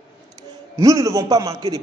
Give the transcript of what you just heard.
Nous ne devons pas manquer de